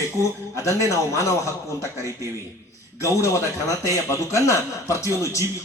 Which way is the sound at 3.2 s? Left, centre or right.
Left.